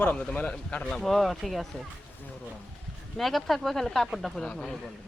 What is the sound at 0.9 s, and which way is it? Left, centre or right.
Speech, centre.